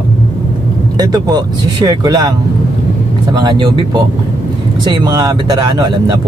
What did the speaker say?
Ito po, share ko lang sa mga newbie po. Kasi yung mga veterano, alam na po.